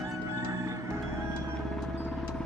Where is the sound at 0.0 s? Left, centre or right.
Right.